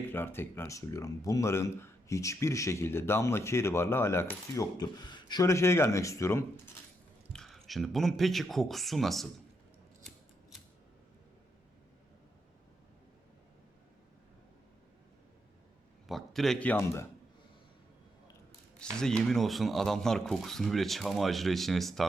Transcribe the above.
Tekrar tekrar söylüyorum. Bunların hiçbir şekilde Damla Kehribar'la alakası yoktur. Şöyle şeye gelmek istiyorum. Şimdi bunun peki kokusu nasıl? Bak direkt yandı. Size yemin olsun adamlar kokusunu bile çam ağacı reçinesi.